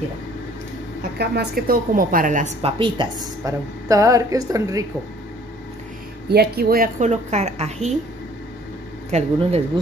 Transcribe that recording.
Acá más que todo como para las papitas, para untar, que es tan rico. Y aquí voy a colocar ají, que a algunos les gusta.